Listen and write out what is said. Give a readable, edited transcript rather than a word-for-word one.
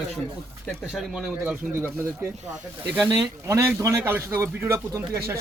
প্রত্যেকটা শাড়ি মনের মতো কালেকশন দিবে আপনাদেরকে। এখানে অনেক ধরনের কালেকশন থাকবে। ভিডিওটা প্রথম থেকে শেষ।